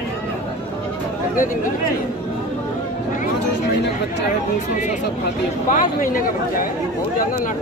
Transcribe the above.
कितने दिन की बच्ची है? 5 महीने का बच्चा है, भूसा वूसा सब खाती है। 5 महीने का बच्चा है, बहुत ज़्यादा।